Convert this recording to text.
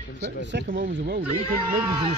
The second one was a worldie. Nobody's in the